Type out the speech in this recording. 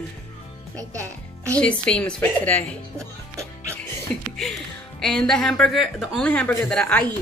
Like that. She's famous for today. And the hamburger, the only hamburger that I eat.